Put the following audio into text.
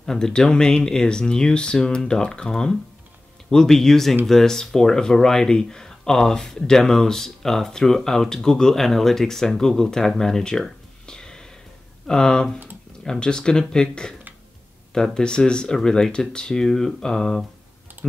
And the domain is newsoon.com. We'll be using this for a variety of demos throughout Google Analytics and Google Tag Manager. I'm just going to pick that this is related to